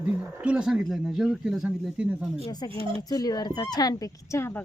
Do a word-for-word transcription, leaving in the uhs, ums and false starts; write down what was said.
तुला सांगितलंय ना, ज्या व्यक्तीला सांगितलंय तिनेच आणायचं. या सगळ्यांनी चुलीवरचा छानपैकी चहा बघा.